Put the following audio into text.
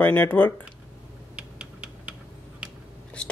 Network.